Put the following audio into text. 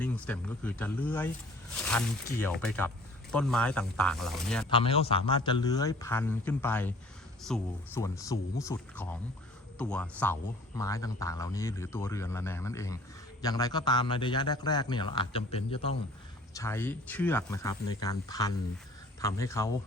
Stem ก็คือจะเลื้อยพันเกี่ยวไปกับต้นไม้ต่างๆ เหล่านี้ทำให้เขาสามารถจะเลื้อยพันขึ้นไปสู่ส่วนสูงสุดของตัวเสาไม้ต่างๆ เหล่านี้ หรือตัวเรือนระแนงนั่นเอง อย่างไรก็ตามในระยะแรกๆเนี่ยเราอาจจำเป็นจะต้องใช้เชือกนะครับในการพันทำให้เขา